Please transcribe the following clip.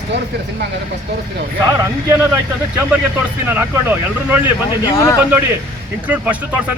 ತೋರಿಸ್ತೀರಾ cinema ಹಂಗಾದ್ರೆ? First ತೋರಿಸ್ತೀರಾ ಅವ್ರಿಗೆ? Sir, ಹಂಗೇನಾದ್ರು ಆಯ್ತು ಅಂದ್ರೆ ಚೇಂಬರ್ಗೆ ತೋರಿಸ್ತೀನಿ ನಾನು ಹಾಕೊಂಡು. ಎಲ್ಲರೂ ನೋಡಿ ಬನ್ನಿ, ನೀವು ಬಂದು ನೋಡಿ. Include first ತೋರ್ಸೋದು.